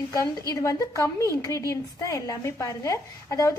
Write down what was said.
இது வந்து கம்மி இன்க்ரீடியன்ட்ஸ் தான் எல்லாமே பாருங்கள். அதாவது